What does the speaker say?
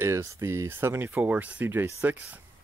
Is the 74 CJ6.